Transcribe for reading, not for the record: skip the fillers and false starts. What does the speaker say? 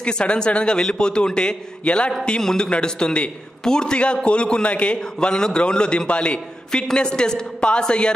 Sudden గా వెళ్ళిపోతూ ఉంటే ఎలా టీం ముందుకు నడుస్తుంది? పూర్తిగా కోలుకున్నాకే వాళ్ళను గ్రౌండ్లో దింపాలి. Fitness test pass అయ్యారు.